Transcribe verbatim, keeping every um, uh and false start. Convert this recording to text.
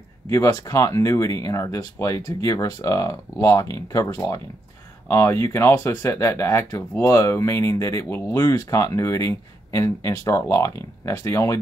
give us continuity in our display to give us uh, logging, covers logging. Uh, you can also set that to active low, meaning that it will lose continuity and, and start logging. That's the only